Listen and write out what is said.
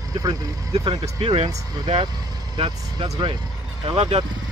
Different experience with that. That's great. I love that.